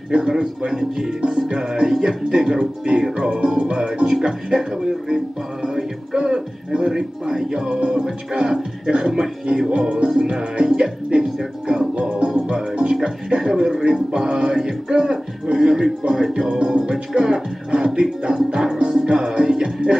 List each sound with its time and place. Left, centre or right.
0.1 s music: right
0.7 s speech: centre
1.2 s speech: right
4.8 s music: right
14.6 s a sound: right
15.5 s music: right
16.1 s speech: right
16.5 s music: right